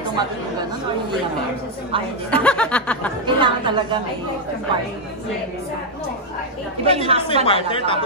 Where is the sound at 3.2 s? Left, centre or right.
Centre.